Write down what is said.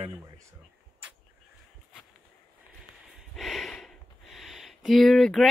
Anyway, so. Do you regret?